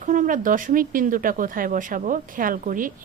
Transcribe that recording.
এখন আমরা দশমিক বিন্দুটা কোথায় বসাবো খেয়াল করি।